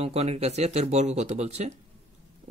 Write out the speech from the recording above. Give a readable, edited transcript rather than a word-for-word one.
অঙ্ক অনেকের কাছে, এর বর্গ কত বলছে।